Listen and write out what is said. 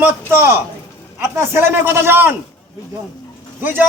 মত্ত। আপনার ছেলে মেয়ে কতজন? দুইজন।